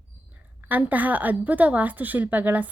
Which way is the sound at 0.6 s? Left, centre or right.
Right.